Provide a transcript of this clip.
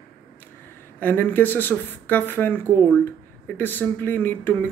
And in cases of cough and cold, it is simply need to mix.